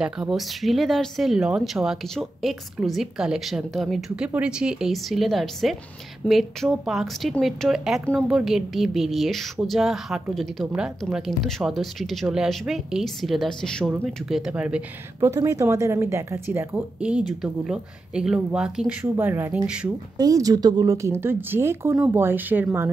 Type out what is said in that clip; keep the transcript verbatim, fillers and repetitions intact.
দেখাবো শ্রীলেদার্সে লঞ্চ হওয়া কিছু এক্সক্লুসিভ কালেকশন। তো আমি ঢুকে পড়েছি এই শ্রীলেদার্সে। Metro park street মেট্রোর এক নম্বর গেট দিয়ে বেরিয়ে সোজা হাঁটো যদি তোমরা তোমরা কিন্তু সদর স্ট্রিটে চলে আসবে, এই শ্রীলেদার্সের শোরুমে ঢুকে যেতে পারবে। প্রথমেই তোমাদের আমি দেখাচ্ছি, দেখো এই জুতোগুলো, এগুলো ওয়াকিং শু বা রানিং শু। এই জুতোগুলো কিন্তু যে কোনো বয়সের মানুষ।